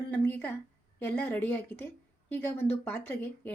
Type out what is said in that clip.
ನಮಗೀಗ ಎಲ್ಲ ರೆಡಿಯಾಗಿದೆ. ಈಗ ಒಂದು ಪಾತ್ರೆಗೆ.